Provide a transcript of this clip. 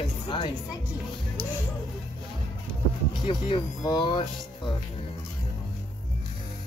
Ai. Isso aqui. Que bosta, velho.